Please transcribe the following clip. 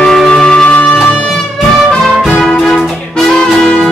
(no speech)